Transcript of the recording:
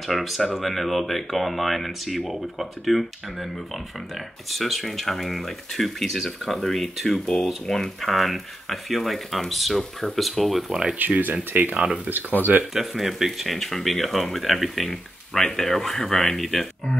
Sort of settle in a little bit, go online and see what we've got to do, and then move on from there. It's so strange having like two pieces of cutlery, two bowls, one pan. I feel like I'm so purposeful with what I choose and take out of this closet. Definitely a big change from being at home with everything right there wherever I need it. All